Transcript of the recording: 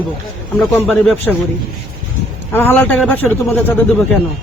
আমরা কোম্পানির ব্যবসা করি, আমরা হালাল টাকার ব্যবসা তোমাদের চাঁদা দেবো কেন?